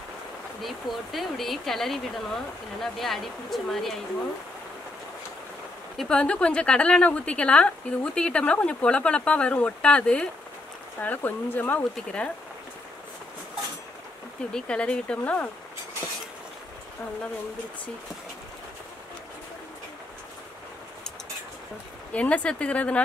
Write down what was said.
இப்படி போட்டு இப்படி கிளறி விடணும், இல்லைன்னா அப்படியே அடி பிடிச்ச மாதிரி ஆயிடும். இப்போ வந்து கொஞ்சம் கடலெண்ணெய் ஊற்றிக்கலாம். இது ஊற்றிக்கிட்டோம்னா கொஞ்சம் பொல பொலப்பாக வரும், ஒட்டாது. அதனால் கொஞ்சமாக ஊற்றிக்கிறேன். ஊற்றி இப்படி கிளறி விட்டோம்னா நல்லா வெந்துருச்சு. எண்ணெய் சேர்த்துக்கிறதுனால.